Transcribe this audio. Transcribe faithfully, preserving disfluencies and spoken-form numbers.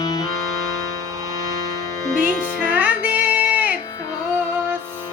বিষাদের।